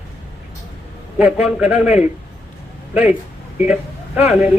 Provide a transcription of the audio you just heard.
งวดก่อนก็นั่งได้ 751